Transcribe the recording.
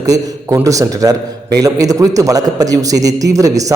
கொன்று சென்றனர். மேலும் இது குறித்து வழக்கு பதிவு செய்து தீவிர விசாரணை.